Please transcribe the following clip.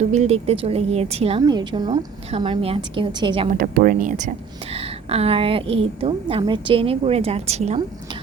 বিল দেখতে চলে গিয়েছিলাম, এর জন্য আমার মেয়ে আজকে হচ্ছে এই জামাটা পরে নিয়েছে। আর এই তো আমরা ট্রেনে করে যাচ্ছিলাম।